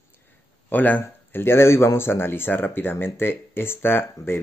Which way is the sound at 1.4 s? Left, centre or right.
Left.